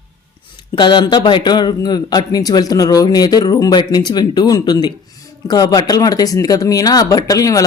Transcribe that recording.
ఇంకా అదంతా బయట అటు నుంచి వెళ్తున్న రోహిణి అయితే రూమ్ బయట నుంచి వింటూ ఉంటుంది. ఇంకా బట్టలు మడతేసింది కదా మీనా, ఆ బట్టల్ని వాళ్ళ